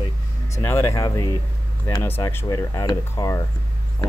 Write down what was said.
So now that I have the Vanos actuator out of the car, I